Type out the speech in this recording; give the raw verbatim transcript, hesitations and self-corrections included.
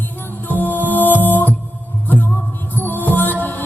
ดู ครบถ้วน